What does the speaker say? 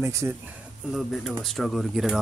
Makes it a little bit of a struggle to get it off.